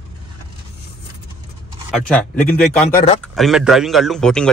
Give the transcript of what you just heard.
अच्छा है, लेकिन तू एक काम कर, रख, अभी मैं ड्राइविंग कर लूँ, बोटिंग।